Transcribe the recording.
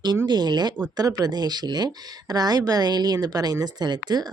ഇന്ത്യയിലെ ഉത്തർപ്രദേശിലെ റായ്ബറേലി എന്ന് പറയുന്ന സ്ഥലത്ത്.